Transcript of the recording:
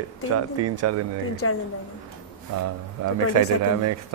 3-4 दिन रहेंगे। 3-4 दिन रहेंगे। हाँ, I am excited, I am.